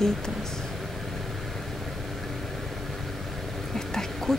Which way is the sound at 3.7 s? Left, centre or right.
Centre.